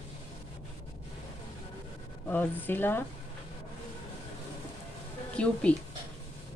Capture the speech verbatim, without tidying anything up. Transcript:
और ज़िला क्यूपी।